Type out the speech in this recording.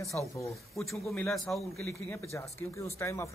100, कुछ उनको मिला है 100, उनके लिखे गए 50, क्योंकि उस टाइम।